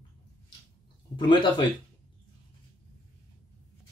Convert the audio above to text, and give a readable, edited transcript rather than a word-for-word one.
O primeiro está feito.